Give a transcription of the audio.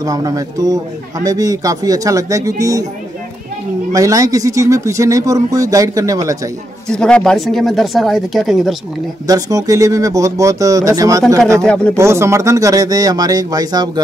भावना में, तो हमें भी काफ़ी अच्छा लगता है क्योंकि महिलाएं किसी चीज़ में पीछे नहीं, पर उनको एक गाइड करने वाला चाहिए। जिस प्रकार भारी संख्या में दर्शक आए थे, क्या कहेंगे दर्शकों के लिए? दर्शकों के लिए भी मैं बहुत बहुत धन्यवाद करता हूँ। बहुत समर्थन कर रहे थे हमारे एक भाई साहब।